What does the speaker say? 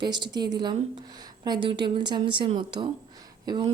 Paste দিয়ে দিলাম প্রায় 2 টেবিল চামচের মতো এবং।